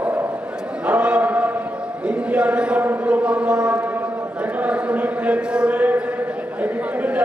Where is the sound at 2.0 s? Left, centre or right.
Centre.